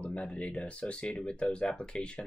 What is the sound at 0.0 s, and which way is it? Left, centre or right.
Speech, left.